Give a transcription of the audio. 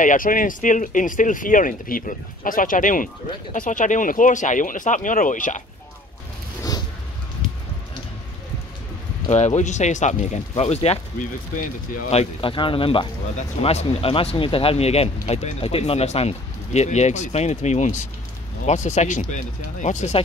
You're trying to instill fear into people. That's what you're doing. That's what you're doing. Of course, yeah. You want to stop me otherwise, yeah. Why did you say you stopped me again? What was the act? We've explained it to you already. I can't remember. Well, that's I'm asking you to tell me again. I didn't understand. You explained it to me once. No, what's the section? What's the section?